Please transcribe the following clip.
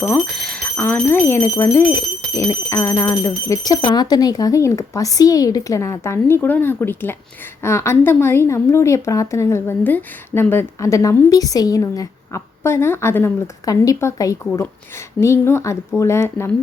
ஆனால் எனக்கு வந்து நான் அந்த வச்ச பிரார்த்தனைக்காக எனக்கு பசியே எடுக்கலை, நான் தண்ணி கூட நான் குடிக்கல. அந்த மாதிரி நம்மளுடைய பிரார்த்தனைகள் வந்து நம்ம அதை நம்பி செய்யணுங்க. அப்போ தான் அது நம்மளுக்கு கண்டிப்பாக கைகூடும். நீங்களும் அது போல் நம்பி.